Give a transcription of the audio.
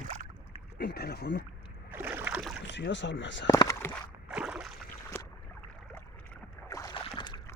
Telefonu suya salmasa.